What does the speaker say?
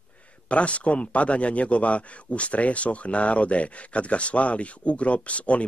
Praskom padanja njegova ustresoh narode, kad ga svalih u grob s onim.